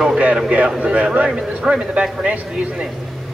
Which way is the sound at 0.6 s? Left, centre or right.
Right.